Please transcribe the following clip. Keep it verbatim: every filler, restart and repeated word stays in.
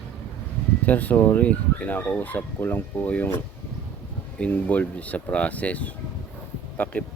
Sir, sorry. Kinakausap ko lang po yung involved sa process. Paki.